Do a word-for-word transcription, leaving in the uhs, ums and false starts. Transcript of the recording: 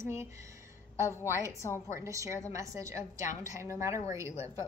Me of why it's so important to share the message of downtime no matter where you live. But